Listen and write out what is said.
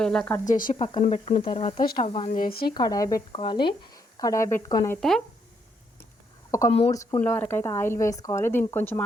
ఇలా కట్ చేసి పక్కన పెట్టుకున్న తర్వాత స్టవ్ ఆన్ చేసి కడాయి పెట్టుకోవాలి. కడాయి పెట్టుకొని అయితే ఒక 3 స్పూన్ల వరకు అయితే ఆయిల్ వేసుకోవాలి. దీనికి కొంచెం.